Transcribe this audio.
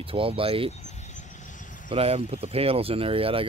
12 by 8. But I haven't put the panels in there yet. I